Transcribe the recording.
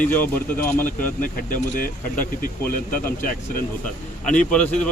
जेव्हा भरतं तेव्हा आम्हाला कळत नाही खड्ड्यामध्ये खड्डा किती खोल आहे, त्यात आमचे ॲक्सिडेंट होतात आणि ही परिस्थिती.